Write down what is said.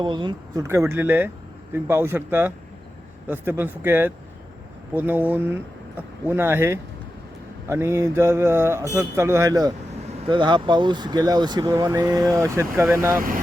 पासून सुटका भेटलेली आहे. तुम्ही पाहू शकता, रस्ते पण सुके आहेत, पूर्ण ऊन ऊन आहे. आणि जर असंच चालू राहिलं तर हा पाऊस गेल्या वर्षीप्रमाणे शेतकऱ्यांना.